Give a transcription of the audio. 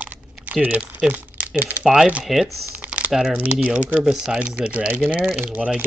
Dude, if 5 hits that are mediocre besides the Dragonair is what I